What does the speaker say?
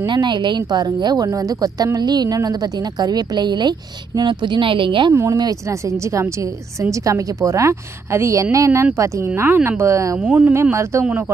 என்னென்ன இலைன்னு பாருங்கள். ஒன்று வந்து கொத்தமல்லி, இன்னொன்று வந்து பார்த்திங்கன்னா கருவேப்பிலை இலை, இன்னொன்று புதினா இலைங்க. மூணுமே வச்சு நான் செஞ்சு காமிக்க போகிறேன். அது என்னென்னு பார்த்தீங்கன்னா, நம்ம மூணுமே மருத்துவ குணம்.